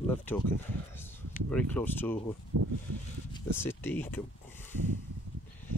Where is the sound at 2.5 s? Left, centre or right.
Right.